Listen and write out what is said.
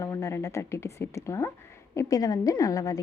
ஒன்றா ரெண்டாக தட்டிட்டு சேர்த்துக்கலாம். இப்போ இதை வந்து நல்லா வதக்கி.